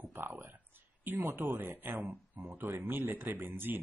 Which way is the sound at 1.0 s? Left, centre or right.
Right.